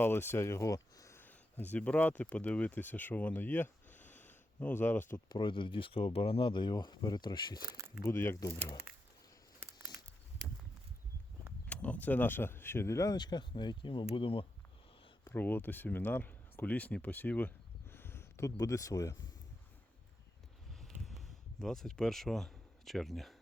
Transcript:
Сталося його зібрати, подивитися, що воно є. Ну, зараз тут пройде дискова борона, да його перетрощить. Буде як добриво. Ну, це наша ще діляночка, на якій ми будемо проводити семінар, кулісні посіви. Тут буде соя. 21 червня.